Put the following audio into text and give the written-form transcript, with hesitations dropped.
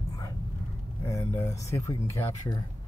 And see if we can capture